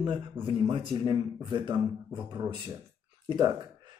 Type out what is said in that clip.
Внимательным в этом вопросе. Итак,